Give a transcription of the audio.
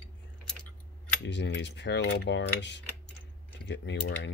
Using these parallel bars to get me where I